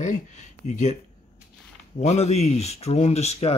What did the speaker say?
You get one of these drawn to scale.